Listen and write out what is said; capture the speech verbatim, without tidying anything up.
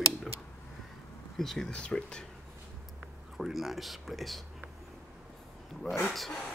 Window. You can see the street. Really nice place. Right.